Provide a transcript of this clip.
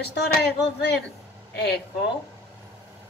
Τώρα εγώ δεν έχω.